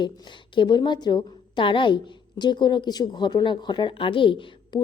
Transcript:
কেবলমাত্র তারাই যে কোনো কিছু ঘটনা ঘটার আগেই।